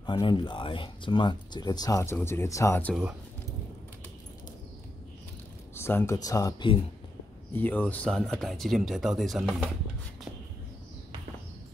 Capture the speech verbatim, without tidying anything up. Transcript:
按呢来，这马一个插座，一个插座，三个插片，一二三，啊，但这个毋知到底啥物。